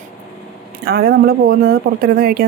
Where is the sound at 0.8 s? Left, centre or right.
Right.